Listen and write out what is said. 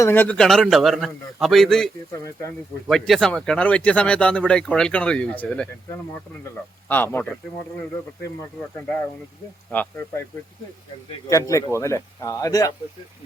നിങ്ങൾക്ക് കിണറുണ്ടോ വേറെ? അപ്പൊ ഇത് സമയത്താണ്. വറ്റിയ സമയം, കിണർ വറ്റിയ സമയത്താണ് ഇവിടെ കുഴൽ കിണർ ഉപയോഗിച്ചത് അല്ലേ? കിണറ്റാണ് മോട്ടർ ഉണ്ടല്ലോ. ആ, മോട്ടോർ. കിണറ്റിൽ മോട്ടോർ ഇവിടെ പ്രത്യേകം മോട്ടോർ വെക്കണ്ട, അതുകൊണ്ട് പൈപ്പ് വെച്ചിട്ട് കിണറ്റിലേക്ക്. കിണറ്റിലേക്ക് പോകുന്നല്ലേ? അത്. പൈപ്പ് വെച്ച്.